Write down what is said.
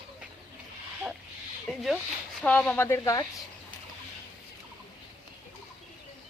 এই যে সব আমাদের গাছ।